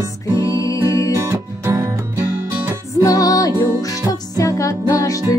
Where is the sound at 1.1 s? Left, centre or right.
Right.